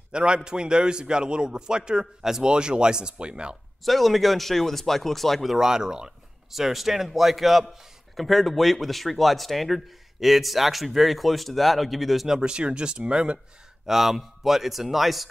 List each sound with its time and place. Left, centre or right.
0.1 s a man's voice: right
3.8 s speech: centre
5.6 s speech: centre
6.5 s speech: centre
12.4 s a man's voice: right
13.8 s speech: centre